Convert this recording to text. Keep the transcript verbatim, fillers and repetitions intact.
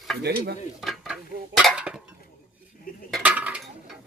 Udah, Mbak.